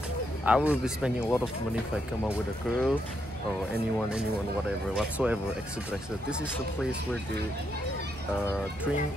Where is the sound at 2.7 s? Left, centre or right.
Centre.